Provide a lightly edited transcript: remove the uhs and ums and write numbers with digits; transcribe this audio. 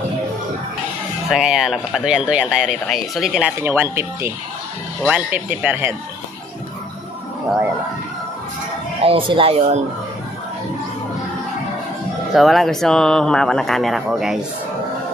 So ngayon, magpapaduyan-duyan tayo rito. Kay sulitin natin yung 150. 150 per head. So, ayan. Ayun sila yun. So, walang gustong humawak ng camera ko, guys.